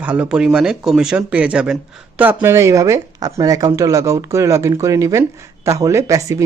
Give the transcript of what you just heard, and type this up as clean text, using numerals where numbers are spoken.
ভালো পরিমাণে কমিশন পেয়ে যাবেন। তো আপনারা এইভাবে আপনার অ্যাকাউন্টটা লগ আউট করে লগ ইন করে নেবেন, তাহলে প্যাসিভ।